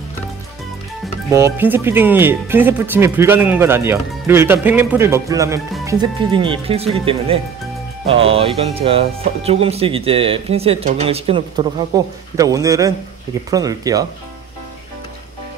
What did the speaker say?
뭐 핀셋 feeding이, 핀셋 붙임이 불가능한 건 아니에요. 그리고 일단 팩맨풀을 먹이려면 핀셋 feeding이 필수이기 때문에 이건 제가 조금씩 이제 핀셋 적응을 시켜놓도록 하고, 일단 오늘은 이렇게 풀어놓을게요.